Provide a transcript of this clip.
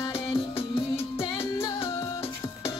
誰に言ってんの。